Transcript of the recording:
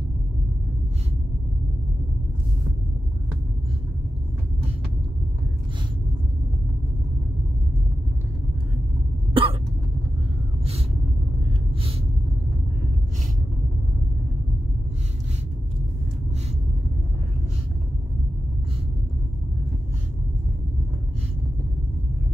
(no speech)